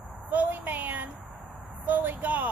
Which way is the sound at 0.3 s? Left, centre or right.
Right.